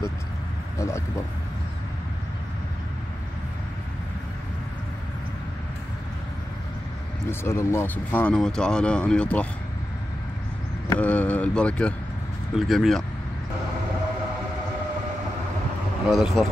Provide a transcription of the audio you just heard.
الأكبر. نسأل الله سبحانه وتعالى أن يطرح البركة للجميع. هذا الفرع.